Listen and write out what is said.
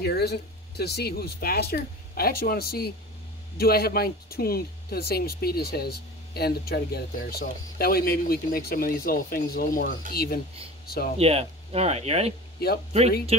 Here isn't to see who's faster. I actually want to see, do I have mine tuned to the same speed as his, and to try to get it there. So that way maybe we can make some of these little things a little more even. So yeah. All right, you ready? Yep. 3, 2,